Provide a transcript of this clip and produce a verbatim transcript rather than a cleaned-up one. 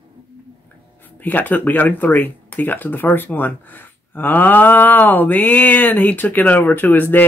He got to, we got him three. He got to the first one. Oh, then he took it over to his dad.